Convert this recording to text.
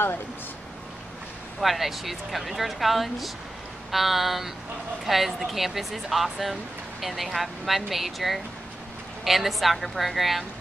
College? Why did I choose to come to Georgia College? Because the campus is awesome and they have my major and the soccer program.